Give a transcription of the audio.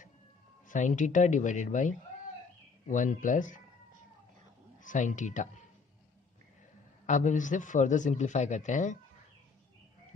Sine theta divided by 1 plus sine theta. अब हम इसे फर्दर सिंप्लीफाई करते हैं।